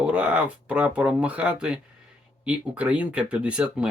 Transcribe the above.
Ура, прапором махати. І українка 50 метрів.